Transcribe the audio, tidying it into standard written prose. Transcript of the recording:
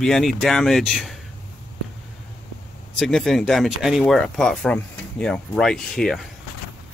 Be any damage, significant damage anywhere apart from, you know, right here.